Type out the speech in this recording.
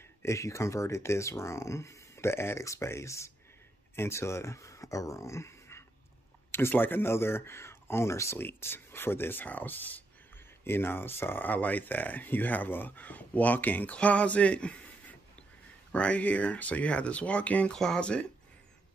If you converted this room, the attic space, into a room. It's like another owner suite for this house, you know, so I like that. You have a walk-in closet right here. So you have this walk-in closet.